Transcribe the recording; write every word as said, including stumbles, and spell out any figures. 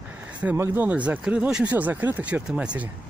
Макдональдс закрыт. В общем, все закрыто к чертовой матери.